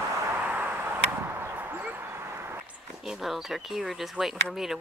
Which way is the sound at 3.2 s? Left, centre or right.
Centre.